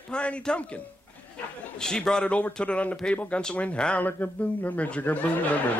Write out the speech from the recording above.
Piney Tumpkin. She brought it over, put it on the table, guns went.